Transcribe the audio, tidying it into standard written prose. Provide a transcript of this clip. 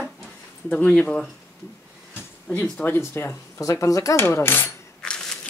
Давно не было. 11 я заказывал разные.